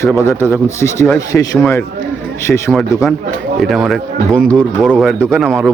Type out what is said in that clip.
বাজারটা যখন সৃষ্টি হয় সেই সময়ের দোকান। এটা আমার এক বন্ধুর বড় ভাইয়ের দোকান, আমারও।